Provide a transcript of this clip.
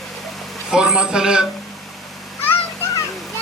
Formasını.